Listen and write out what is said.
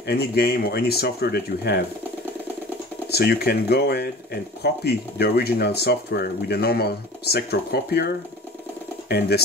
Any game or any software that you have. So you can go ahead and copy the original software with a normal sector copier, and the